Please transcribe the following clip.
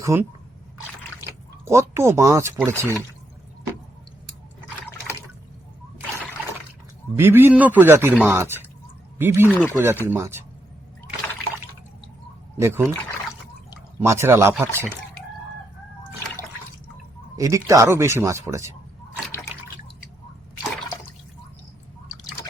দেখুন কত মাছ পড়েছে, বিভিন্ন প্রজাতির মাছ, বিভিন্ন প্রজাতির মাছ। দেখুন মাছেরা লাফাচ্ছে। এদিকটা আরো বেশি মাছ পড়েছে।